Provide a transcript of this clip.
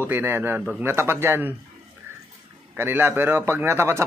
Puti na yan. Pag natapat dyan, kanila. Pero pag natapat sa